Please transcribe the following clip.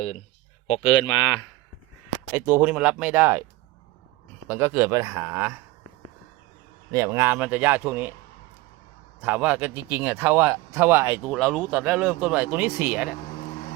น พอเกินมา ไอ้ตัวพวกนี้มันรับไม่ได้ มันก็เกิดปัญหา เนี่ยงานมันจะยากช่วงนี้ ถามว่าก็จริงๆอ่ะถ้าว่าไอ้ตัวเรารู้ตอนแรกเริ่มต้นว่าไอ้ตัวนี้เสียเนี่ย